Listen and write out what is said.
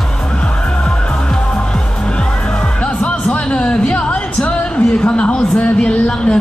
Das war's, Freunde. Wir halten, wir kommen nach Hause, wir landen.